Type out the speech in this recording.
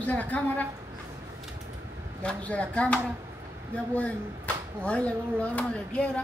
Puse las cámaras, ya puse las cámaras, ya pueden cogerle los ladrones que quieran.